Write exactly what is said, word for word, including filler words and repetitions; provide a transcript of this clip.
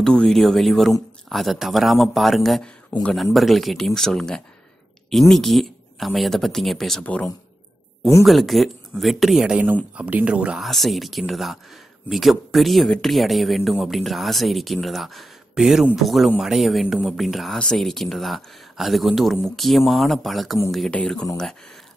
புது வீடியோ வெளிவரும், அதை தவறாமல் பாருங்கள். உங்கள் நண்பர்கள்கிட்டையும் சொல்லுங்கள். இன்னைக்கு நாம் எதை பற்றிங்க பேச போகிறோம்? உங்களுக்கு வெற்றி அடையணும் அப்படின்ற ஒரு ஆசை இருக்கின்றதா? மிகப்பெரிய வெற்றி அடைய வேண்டும் அப்படின்ற ஆசை இருக்கின்றதா? பேரும் புகழும் அடைய வேண்டும் அப்படின்ற ஆசை இருக்கின்றதா? அதுக்கு வந்து ஒரு முக்கியமான பழக்கம் உங்ககிட்ட இருக்கணுங்க.